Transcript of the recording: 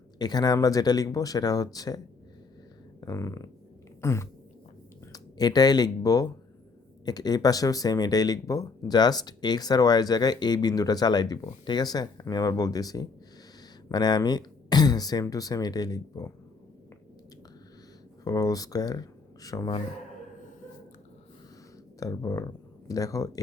এখানে আমরা যেটা লিখব সেটা হচ্ছে এটাই লিখব, এই পাশেও সেম এটাই লিখব, জাস্ট এক্স আর ওয়াইয়ের জায়গায় এই বিন্দুটা চালাই দিব, ঠিক আছে? আমি আবার বলতেছি, মানে আমি same to same এটাই লিখব, four whole square সমান, তারপর দেখো।